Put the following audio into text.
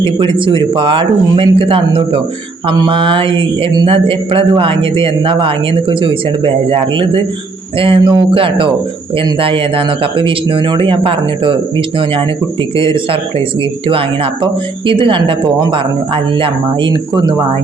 കെട്ടിപ്പിടിച്ച് ഒരുപാട് ഉമ്മ എനിക്ക് തന്നു കേട്ടോ. അമ്മ എന്നാ എപ്പോഴത് വാങ്ങിയത്, എന്നാ വാങ്ങിയെന്നൊക്കെ ചോദിച്ചാണ്ട് ബേജാറിലിത് നോക്കുക കേട്ടോ, എന്താ ഏതാന്നൊക്കെ. അപ്പോൾ വിഷ്ണുവിനോട് ഞാൻ പറഞ്ഞു കേട്ടോ, വിഷ്ണു ഞാൻ കുട്ടിക്ക് ഒരു സർപ്രൈസ് ഗിഫ്റ്റ് വാങ്ങിയാണ്. അപ്പോൾ ഇത് കണ്ടപ്പോൾ ഓൻ പറഞ്ഞു, അല്ല അമ്മ എനിക്കൊന്ന് വാങ്ങി.